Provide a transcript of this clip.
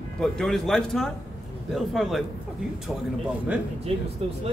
But during his lifetime, they was probably like, what the fuck are you talking about, man? And Jake was still slave.